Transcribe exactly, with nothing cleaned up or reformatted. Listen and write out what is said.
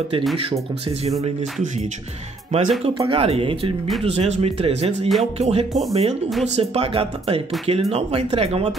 Bateria inchou, como vocês viram no início do vídeo. Mas é o que eu pagaria, entre mil e duzentos e mil e trezentos, e é o que eu recomendo você pagar também, porque ele não vai entregar uma